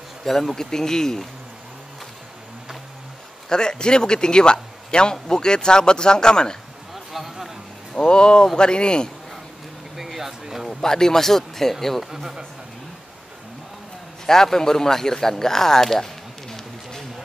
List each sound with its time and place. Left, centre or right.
0.2 s speech: centre
3.4 s speech: left
6.9 s a sound: centre
7.9 s speech: left
9.9 s a sound: centre
10.7 s speech: left
14.2 s speech: centre